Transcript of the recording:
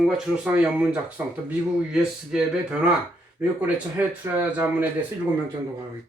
주조상의 연문 작성, 또 미국 US GAAP의 변화, 외국거래처 해외 투자 자문에 대해서 7명 정도가 하고 있고.